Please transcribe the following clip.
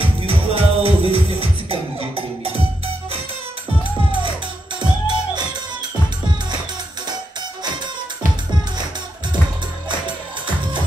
You are over here to come get me.